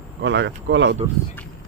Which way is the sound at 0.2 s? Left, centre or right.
Right.